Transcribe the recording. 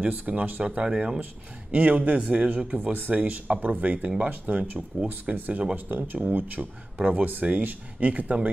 Disso que nós trataremos, e eu desejo que vocês aproveitem bastante o curso, que ele seja bastante útil para vocês e que também